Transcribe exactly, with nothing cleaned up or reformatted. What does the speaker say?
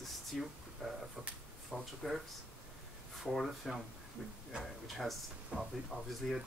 Still uh, photographs for the film, which, uh, which has obvi- obviously a